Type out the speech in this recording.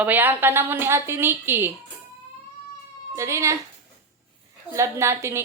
Pabayaan ka na mo ni Ate Nikki. Dali na. Love na Ate Nikki.